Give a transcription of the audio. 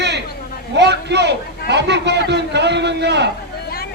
ఓట్లు అమ్ముకోవటం కారణంగా.